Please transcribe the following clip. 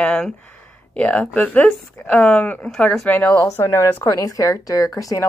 And yeah, but this Cocker Spaniel, also known as Courtney's character, Christina